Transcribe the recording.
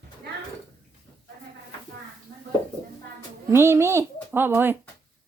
มีพ่อบ่เฮ้ย